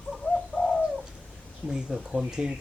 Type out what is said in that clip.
มีกับคนที่